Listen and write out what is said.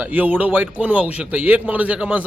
एवढं वाईट कोण वागू शकतं? एक माणूस एका माणसाला.